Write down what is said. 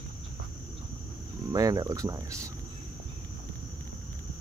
Man, that looks nice.